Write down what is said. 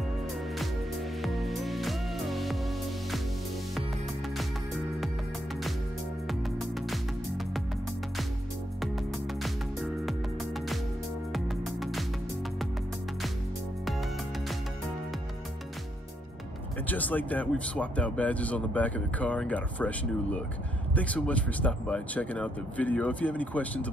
And just like that, we've swapped out badges on the back of the car and got a fresh new look. Thanks so much for stopping by and checking out the video. If you have any questions